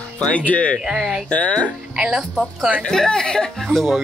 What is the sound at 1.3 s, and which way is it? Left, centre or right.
Speech, left.